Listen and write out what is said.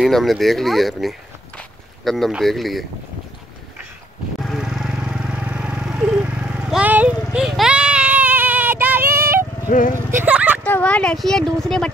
हमने देख ली है, अपनी गंदम देख ली है। तो वह देखिए दूसरे।